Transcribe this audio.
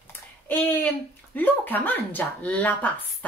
E Luca mangia la pasta.